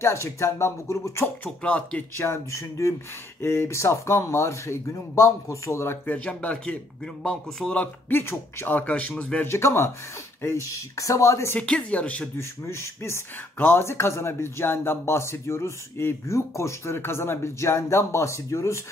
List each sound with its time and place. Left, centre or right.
0.0 s speech: left
1.4 s speech: centre
2.1 s speech: left
6.0 s speech: centre
7.8 s speech: left
8.7 s speech: left
9.5 s speech: left
11.9 s speech: centre
12.4 s speech: left